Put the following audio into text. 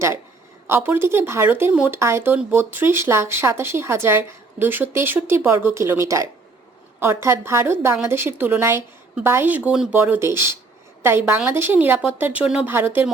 অপরদিকে ভারতের মোট আয়তন 32,87,263 বর্গ কিলোমিটার। অর্থাৎ ভারত বাংলাদেশের তুলনায় 22 গুণ বড় দেশ। তাই বাংলাদেশের নিরাপত্তার জন্য ভারতের।